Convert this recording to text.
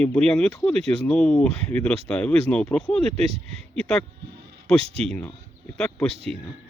Бур'ян відходить і знову відростає. Ви знову проходитесь і так постійно. І так постійно.